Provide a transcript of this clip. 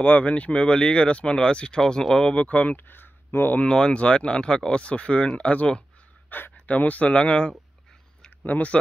Aber wenn ich mir überlege, dass man 30.000 Euro bekommt, nur um einen neuen Seitenantrag auszufüllen, also da musst du